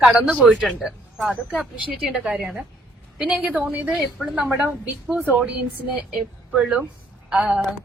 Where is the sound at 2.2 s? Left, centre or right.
Centre.